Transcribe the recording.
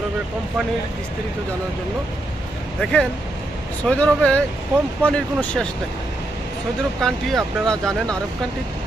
আরবের কোম্পানির বিস্তারিত জানার জন্য। দেখেন, সৌদি আরবে কোম্পানির কোনো শেষ নেই। সৌদি আরব কান্ট্রি আপনারা জানেন, আরব কান্ট্রি।